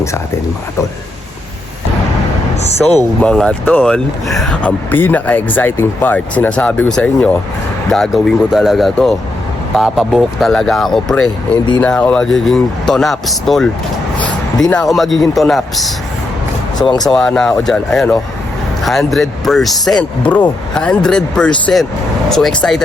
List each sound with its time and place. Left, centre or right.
2.8 s speech: centre
11.6 s speech: centre
14.2 s a sound: centre
15.2 s speech: centre
17.0 s speech: centre